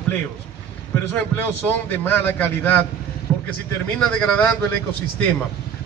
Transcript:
Empleos, pero esos empleos son de mala calidad, porque si termina degradando el ecosistema.